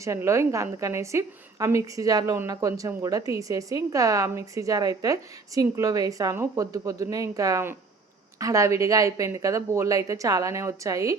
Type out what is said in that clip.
ఇంకా అందుకనేసి ఆ మిక్సీ జార్లో ఉన్న కొంచెం కూడా తీసేసి ఇంకా మిక్సీ జార్ అయితే సింక్లో వేసాను. పొద్దు పొద్దున్నే ఇంకా హడావిడిగా అయిపోయింది కదా, బోళ్ళు అయితే చాలానే వచ్చాయి.